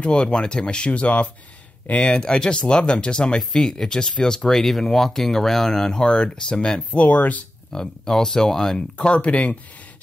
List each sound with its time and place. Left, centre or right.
0.0 s speech: left
6.9 s speech: left
7.7 s speech: centre
8.7 s speech: left